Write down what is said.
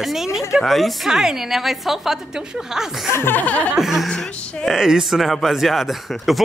Nem que eu como carne, né? Mas só o fato de ter um churrasco. É isso, né, rapaziada? Eu vou